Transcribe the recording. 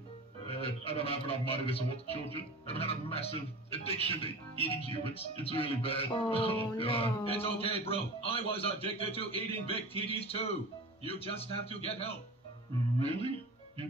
And I don't have enough money to support the children. I've had a massive addiction to eating humans. It's really bad. Oh, no. It's okay, bro. I was addicted to eating big titties too. You just have to get help. Really? You